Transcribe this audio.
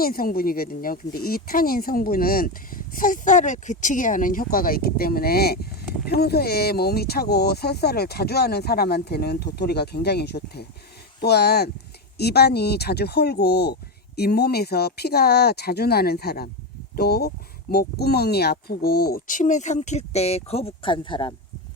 성분이거든요. 근데 이 탄닌 성분은 설사를 그치게 하는 효과가 있기 때문에 평소에 몸이 차고 설사를 자주 하는 사람한테는 도토리가 굉장히 좋대. 또한 입안이 자주 헐고 잇몸에서 피가 자주 나는 사람, 또 목구멍이 아프고 침을 삼킬 때 거북한 사람,